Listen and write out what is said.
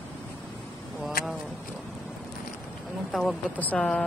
Wow. Ito. Anong tawag ba to sa